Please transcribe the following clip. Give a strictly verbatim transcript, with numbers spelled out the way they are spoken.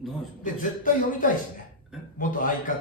ないです。で、絶対読みたいしね。元相方。